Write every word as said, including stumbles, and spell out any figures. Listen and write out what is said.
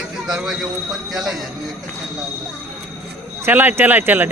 दरवाजा ओपन केला यांनी, कशाला लावला? चला चला चला.